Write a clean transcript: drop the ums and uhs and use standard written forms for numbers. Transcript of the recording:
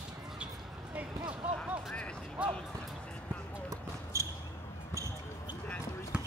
Hey, help, help, help.